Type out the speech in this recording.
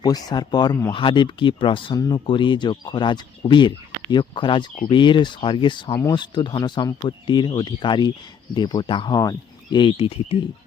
তপস্যার পর মহাদেবকে প্রসন্ন করে যক্ষরাজ কুবের স্বর্গের সমস্ত ধনসম্পত্তির অধিকারী দেবতা হন এই তিথিতে।